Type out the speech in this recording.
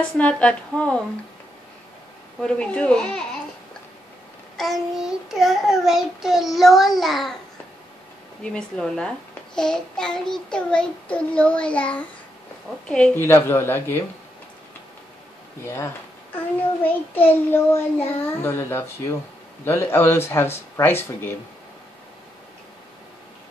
Not at home. What do we do? I need to wait to Lola. You miss Lola? Yes, I need to wait to Lola. Okay. You love Lola, Gabe? Yeah. I want to wait to Lola. Lola loves you. Lola always has surprise for Gabe.